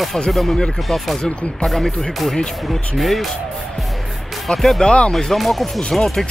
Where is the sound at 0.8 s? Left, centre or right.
Centre.